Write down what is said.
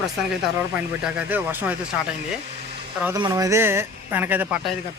ప్రస్తుతానికి అయితే అరవై పాయింట్ పెట్టాక అయితే వర్షం అయితే స్టార్ట్ అయింది. తర్వాత మనం అయితే వెనకైతే పట్ట అయితే.